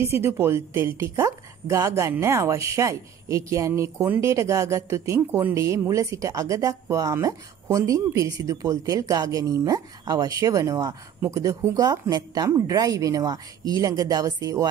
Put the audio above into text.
පිරිසිදු පොල් තෙල් ටිකක් ගා ගන්න අවශ්‍යයි. ඒ කියන්නේ කොණ්ඩේට ගාගත්තොතින් කොණ්ඩේ මුල සිට අග දක්වාම හොඳින් පිරිසිදු පොල් තෙල් ගා ගැනීම අවශ්‍ය වෙනවා. මොකද හුඟක් නැත්තම් ඩ්‍රයි වෙනවා. ඊළඟ දවසේ.